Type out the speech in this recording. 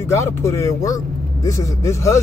You gotta put in work. This husband.